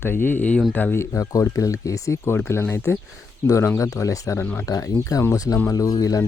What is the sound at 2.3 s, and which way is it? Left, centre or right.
Speech, left.